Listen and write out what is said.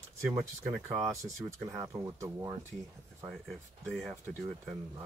See how much it's going to cost and see what's going to happen with the warranty. If they have to do it, then